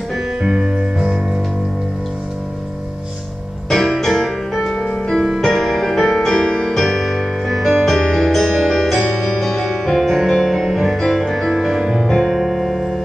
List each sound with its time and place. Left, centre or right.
0.4 s music: centre
3.7 s piano: centre
4.7 s music: centre
8.5 s music: centre
11.0 s music: centre
12.1 s piano: centre